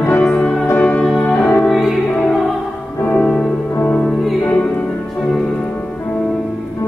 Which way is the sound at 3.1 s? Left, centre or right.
Centre.